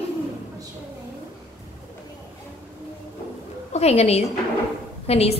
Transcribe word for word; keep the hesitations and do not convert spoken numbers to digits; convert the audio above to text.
What's your name? Okay, Ngani. Ngani.